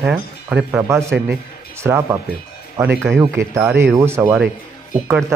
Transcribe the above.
થયા અને પ્રભાસેનને શ્રાપ આપ્યો અને કહ્યું કે તારે રોજ સવારે ઉકળતા